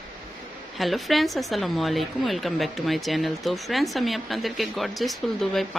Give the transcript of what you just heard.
Hello friends, আসসালামু আলাইকুম, welcome back to my channel. তো ফ্রেন্ডস, আমি আপনাদেরকে গর্জিয়াস ফুল দুবাই।